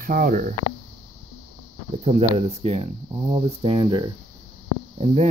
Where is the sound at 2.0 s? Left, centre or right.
Right.